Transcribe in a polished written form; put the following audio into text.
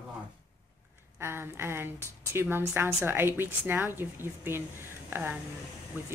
Life. And 2 months now, so 8 weeks now, you've been with